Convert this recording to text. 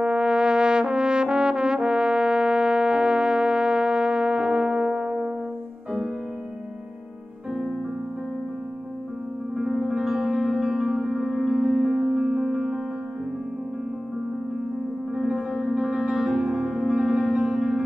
(no speech)